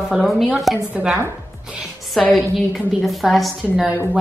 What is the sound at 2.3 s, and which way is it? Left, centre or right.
A woman's voice, centre.